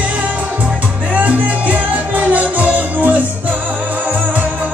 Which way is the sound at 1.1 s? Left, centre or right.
Right.